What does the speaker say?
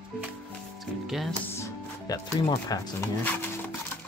That's a good guess. Got three more packs in here.